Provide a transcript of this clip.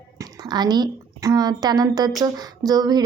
आणि त्यानंतरचं जो व्हिडिओ.